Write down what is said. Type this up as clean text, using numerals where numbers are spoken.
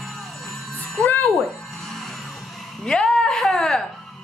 Screw it! Yeah!